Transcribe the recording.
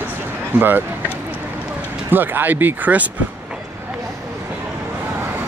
But look, IB Crisp.